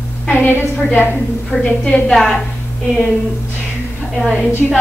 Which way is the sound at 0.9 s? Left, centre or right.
Left.